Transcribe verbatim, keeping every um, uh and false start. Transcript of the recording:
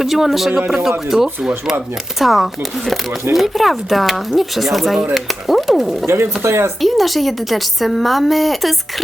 Uszkodziło naszego No ja produktu. Ładnie zepsułaś, ładnie. Co? No ty zepsułaś, nie? Nieprawda, nie przesadzaj. Ja umywam ręce. Uuu. Ja wiem, co to jest. I w naszej jedyneczce mamy... To jest.